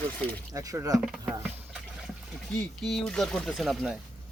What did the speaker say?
করছি। 100 ড্রাম। হ্যাঁ। কি কি উদ্ধার করতেছেন আপনি?